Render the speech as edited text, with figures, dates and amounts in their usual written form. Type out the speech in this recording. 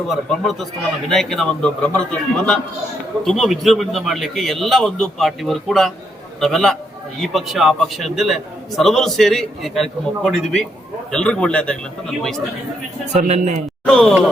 ಬ್ರಹ್ಮರಥೋತ್ಸವನ, ವಿನಾಯಕನ ಒಂದು ಬ್ರಹ್ಮರಥೋತ್ಸವನ್ನ ತುಂಬಾ ವಿಜೃಂಭಣೆಯಿಂದ ಮಾಡಲಿಕ್ಕೆ ಎಲ್ಲ ಒಂದು ಪಾರ್ಟಿಯವರು ಕೂಡ ನಾವೆಲ್ಲ ಈ ಪಕ್ಷ ಆ ಪಕ್ಷ ಎಂದಲೇ ಸರ್ವರು ಸೇರಿ ಈ ಕಾರ್ಯಕ್ರಮ ಒಪ್ಕೊಂಡಿದ್ವಿ. ಎಲ್ರಿಗೂ ಒಳ್ಳೇದಾಗಲಿ ಅಂತ ನಾನು ಬಯಸ್ತೇನೆ. ಸರ್, ನಿನ್ನೆ.